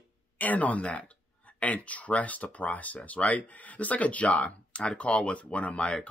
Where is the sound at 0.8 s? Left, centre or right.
Left.